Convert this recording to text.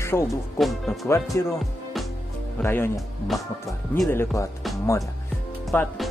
Нашел двухкомнатную квартиру в районе Махмутлар, недалеко от моря, под